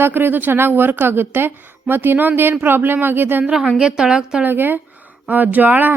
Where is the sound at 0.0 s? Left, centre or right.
Right.